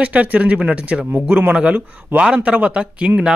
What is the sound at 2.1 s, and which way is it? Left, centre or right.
Speech, right.